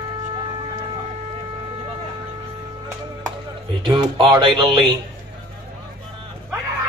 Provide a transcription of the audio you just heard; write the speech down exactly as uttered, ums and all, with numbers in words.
ಇದು ಆಡೈನಲ್ಲಿ.